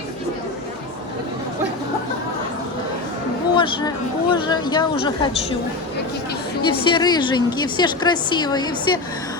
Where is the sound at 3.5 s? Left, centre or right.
Centre.